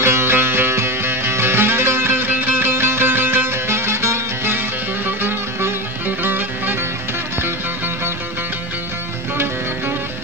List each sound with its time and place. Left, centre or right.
0.0 s music: right